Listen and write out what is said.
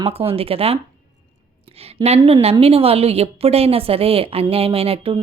నమ్మకం ఉంది కదా. నన్ను నమ్మిన వాళ్ళు ఎప్పుడైనా సరే అన్యాయమైనట్టు.